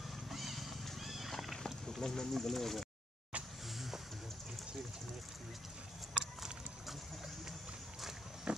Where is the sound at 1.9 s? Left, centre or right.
Centre.